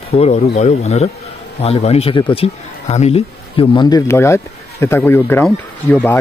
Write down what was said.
फोहोरहरू भयो भनेर उहाँले भनिसकेपछि हामीले यो मन्दिर लगायत यताको यो ग्राउन्ड, यो भाग।